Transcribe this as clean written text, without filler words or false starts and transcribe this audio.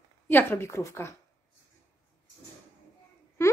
Jak robi krówka?